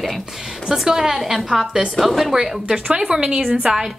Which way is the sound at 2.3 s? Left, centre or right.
Centre.